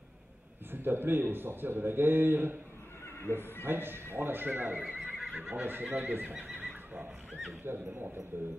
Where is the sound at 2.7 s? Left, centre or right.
Left.